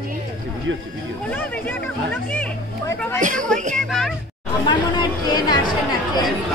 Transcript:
হলো ভিডিওটা হলো কি? হয়েছে এবার? আমার মনে হয় ট্রেন আসে না, ট্রেন।